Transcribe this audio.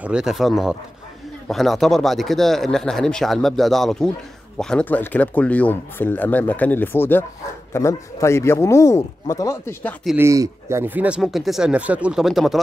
حريتها فيها النهارده. وهنعتبر بعد كده ان إحنا هنمشي على المبدأ ده على طول، وهنطلق الكلاب كل يوم في المكان اللي فوق ده. تمام. طيب يا أبو نور ما طلقتش تحت ليه؟ يعني في ناس ممكن تسأل نفسها تقول طب انت ما طلقتش.